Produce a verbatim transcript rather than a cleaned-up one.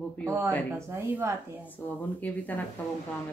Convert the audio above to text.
उपयोग करी। और का सही बात है। सो अब उनके भी तनक कबो काम।